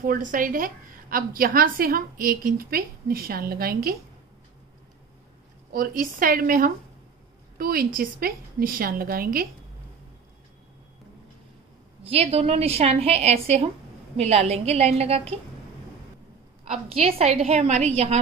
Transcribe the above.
Fold side है। अब यहाँ से हम 1 इंच पे निशान लगाएंगे और इस साइड में हम 2 इंचेस पे निशान लगाएंगे। ये दोनों निशान है, ऐसे हम मिला लेंगे लाइन लगा के। अब ये साइड है हमारी, यहाँ।